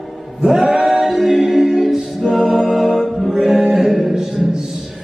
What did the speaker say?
That it's the presence.